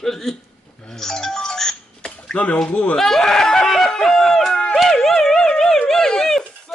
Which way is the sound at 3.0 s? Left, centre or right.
Centre.